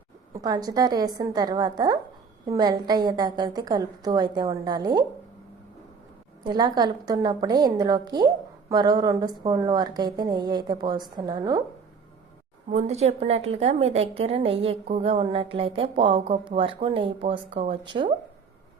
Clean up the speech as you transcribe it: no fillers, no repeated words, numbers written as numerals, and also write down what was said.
పంచదార వేసిన తర్వాత మెల్ట్ అయ్యేదాకా అయితే కలుపుతూ అయితే ఉండాలి. ఇలా కలుపుతున్నప్పుడే ఇందులోకి మరో 2 స్పూన్ల వరకు అయితే నెయ్యి అయితే పోస్తున్నాను. ముందు చెప్పినట్లుగా మీ దగ్గర నెయ్యి ఎక్కువగా ఉన్నట్లయితే పావు కప్పు వరకు నెయ్యి పోసుకోవచ్చు.